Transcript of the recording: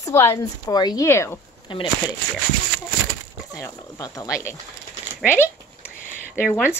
One's for you. I'm going to put it here because I don't know about the lighting. Ready? There once